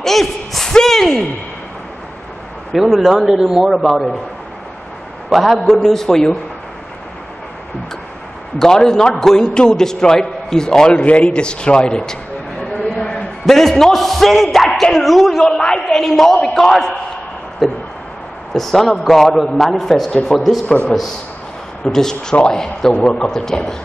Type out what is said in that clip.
Is sin. We're going to learn a little more about it. But I have good news for you. God is not going to destroy it. He's already destroyed it. There is no sin that can rule your life anymore, because the Son of God was manifested for this purpose, to destroy the work of the devil.